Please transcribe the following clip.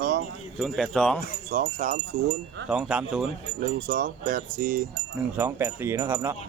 082 230 230 1284 1284 นาะครับเนาะ